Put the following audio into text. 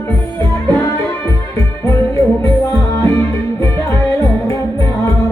เสียใจ ทนอยู่ไม่ไหว หัวใจหลงรักนาง